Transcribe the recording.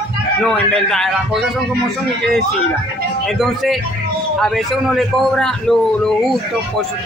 No, en verdad, las cosas son como son y hay que decirlas. Entonces, a veces uno le cobra lo justo por su